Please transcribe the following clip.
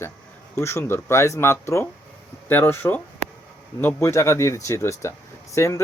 খুবই সুন্দর। প্রাইস মাত্র 1390 টাকা দিয়ে দিচ্ছি এই ড্রেসটা। সেম।